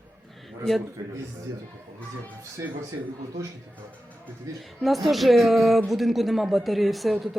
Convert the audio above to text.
Разводка идет. Везде, типа, везде, во всей любой точке, типа, ты видишь, У нас теж в будинку нема батареї, все тут.